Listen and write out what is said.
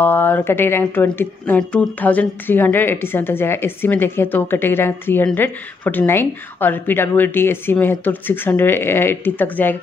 और category rank 22,387 तक जाएगा। SC में देखें तो कैटेगरी रैंक 349 और PWD SC में है तो 680 तक जाएगा।